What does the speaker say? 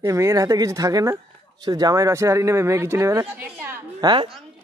এই মেয়ের হাতে কিছু থাকে না, শুধু জামাই রসের হাড়ি নেবে, মেয়ে কিছু নেবে না। হ্যাঁ।